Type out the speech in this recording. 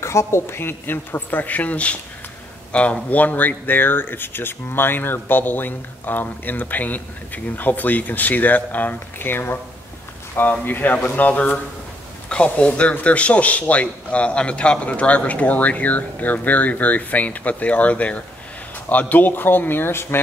Couple paint imperfections. One right there, it's just minor bubbling in the paint. If you can, hopefully you can see that on camera. You have another couple. They're so slight on the top of the driver's door right here. They're very, very faint, but they are there. Dual chrome mirrors.